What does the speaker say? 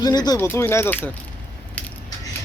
নিতে হইব, তুই নাই যাচ্ছে।